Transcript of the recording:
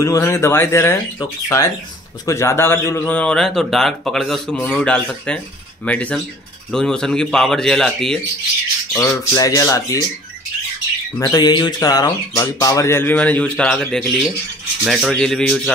Loose motion की दवाई दे रहे हैं तो शायद उसको ज़्यादा अगर लूज मोशन हो रहे हैं तो डायरेक्ट पकड़ के उसके मुंह में भी डाल सकते हैं medicine. Loose motion की पावर जेल आती है और फ्लैजेल आती है, मैं तो यही यूज करा रहा हूँ। बाकी पावर जेल भी मैंने यूज करा के देख ली है, मेट्रो जेल भी यूज।